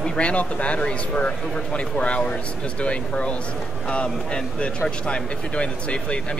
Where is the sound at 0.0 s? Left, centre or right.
Left.